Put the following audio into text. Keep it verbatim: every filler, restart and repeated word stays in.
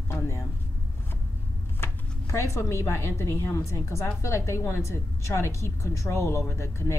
On them. Pray for Me by Anthony Hamilton, because I feel like they wanted to try to keep control over the connection.